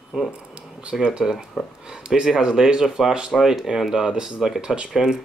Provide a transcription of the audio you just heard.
Oh, looks like I got to, basically has a laser flashlight, and this is like a touch pen.